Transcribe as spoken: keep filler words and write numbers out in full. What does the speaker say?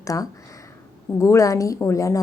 गूळ आणि ओल्या.